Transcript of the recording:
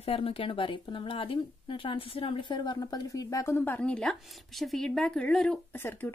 എന്നൊക്കെയാണ് പറയുക. ഇപ്പോൾ നമ്മൾ ആദ്യം ട്രാൻസിസ്റ്റർ ആംപ്ലിഫയർ പറഞ്ഞപ്പോൾ അതിൽ ഫീഡ്ബാക്ക് ഒന്നും പറഞ്ഞില്ല. പക്ഷേ ഫീഡ്ബാക്ക് ഉള്ളൊരു സർക്യൂട്ട്.